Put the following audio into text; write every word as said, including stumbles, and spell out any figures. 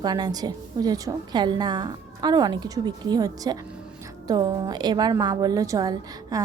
দোকান আছে, বুঝেছো, খেলনা আরও অনেক কিছু বিক্রি হচ্ছে। তো এবার মা বললো চল।